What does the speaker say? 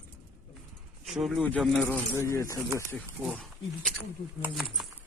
Що людям не роздається до сих пор?